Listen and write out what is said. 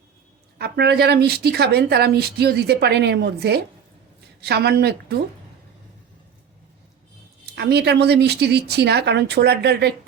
আপনারা যারা মিষ্টি খাবেন তারা মিষ্টিও দিতে পারেন এর মধ্যে, সামান্য একটু। আমি এটার মধ্যে মিষ্টি দিচ্ছি না, কারণ ছোলার ডালটা একটু।